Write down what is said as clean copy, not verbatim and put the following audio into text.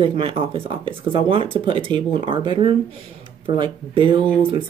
Like my office office, because I wanted to put a table in our bedroom for like bills and